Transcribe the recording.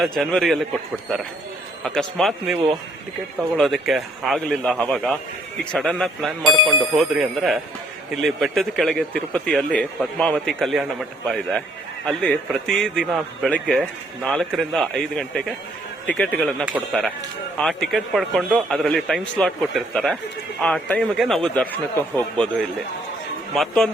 ಜನವರಿಯಲ್ಲಿ ಕೊಟ್ಬಿಡ್ತಾರೆ. ಅಕಸ್ಮಾತ್ ನೀವು ಟಿಕೆಟ್ ತಗೊಳ್ಳೋದಕ್ಕೆ ಆಗಲಿಲ್ಲ, ಆವಾಗ ಈಗ ಸಡನ್ ಆಗಿ ಪ್ಲಾನ್ ಮಾಡ್ಕೊಂಡು ಹೋದ್ರಿ ಅಂದ್ರೆ, ಇಲ್ಲಿ ಬೆಟ್ಟದ ಕೆಳಗೆ ತಿರುಪತಿಯಲ್ಲಿ ಪದ್ಮಾವತಿ ಕಲ್ಯಾಣ ಮಂಟಪ ಇದೆ. ಅಲ್ಲಿ ಪ್ರತಿದಿನ ಬೆಳಗ್ಗೆ 4ರಿಂದ 5 ಗಂಟೆಗೆ ಟಿಕೆಟ್ಗಳನ್ನು ಕೊಡ್ತಾರೆ. ಆ ಟಿಕೆಟ್ ಪಡ್ಕೊಂಡು ಅದರಲ್ಲಿ ಟೈಮ್ ಸ್ಲಾಟ್ ಕೊಟ್ಟಿರ್ತಾರೆ. ಆ ಟೈಮ್ಗೆ ನಾವು ದರ್ಶನಕ್ಕೆ ಹೋಗ್ಬೋದು ಇಲ್ಲಿ. ಮತ್ತೊಂದು.